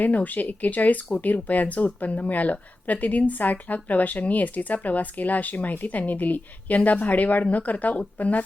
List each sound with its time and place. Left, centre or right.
0.0 s speech: left